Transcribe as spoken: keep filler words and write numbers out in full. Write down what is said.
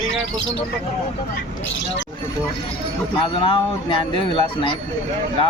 माझं नाव ज्ञानदेव विलास नाईक, गाव.